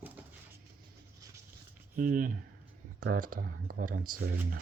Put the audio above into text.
I karta gwarancyjna.